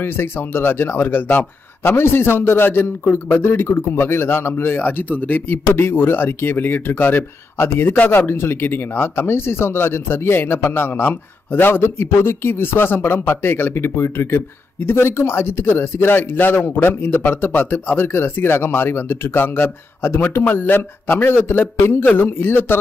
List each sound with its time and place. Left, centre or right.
0.0 s speech: left